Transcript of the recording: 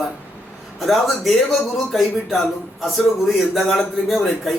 அதாவது தேவகுரு கைவிட்டாலும் அசுரகுரு எந்த காலத்திலுமே அவரை கை.